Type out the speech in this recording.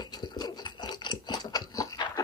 (no speech)